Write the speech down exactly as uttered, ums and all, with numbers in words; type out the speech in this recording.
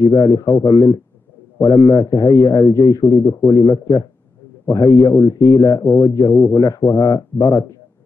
الجبال خوفا منه. ولما تهيأ الجيش لدخول مكة وهيأوا الفيل ووجهوه نحوها برك.